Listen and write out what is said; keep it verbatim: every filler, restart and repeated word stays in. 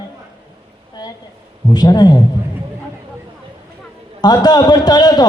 हुशार आहे. आता आपण तळ्यात.